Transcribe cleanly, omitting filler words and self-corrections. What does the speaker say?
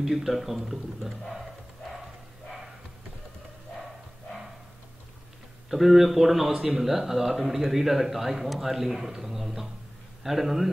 youtube.com மட்டும் கொடுக்குறேன். www போடணும்னு அவசியம் இல்லை, அது ஆட்டோமேட்டிக்காக ரீடைரக்ட் ஆகிக்கும். ஆட் லிங்க் கொடுத்துக்கோங்க, அவ்வளோதான். ஆட் ஆனோடனே.